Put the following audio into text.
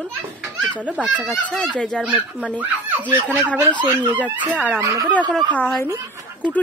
তো চলো বাচ্চা কাচ্চা যে যার মানে যে এখানে খাবে সে নিয়ে যাচ্ছে, আর আমাদেরও এখনো খাওয়া হয়নি। কুটু।